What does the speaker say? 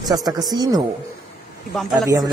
सस्ता कसीनो। अभी हम।